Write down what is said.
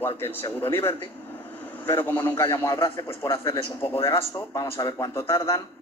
Igual que el seguro Liberty, pero como nunca llamó al RACE, pues por hacerles un poco de gasto, vamos a ver cuánto tardan.